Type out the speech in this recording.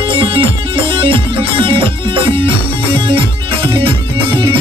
(no speech)